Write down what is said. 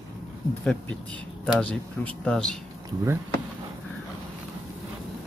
Две пити. Тази плюс тази. Добре.